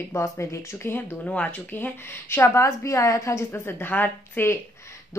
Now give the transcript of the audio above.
Big boss में देख चुके हैं, दोनों आ चुके हैं। शाहबाज भी आया था जिसने सिद्धार्थ से।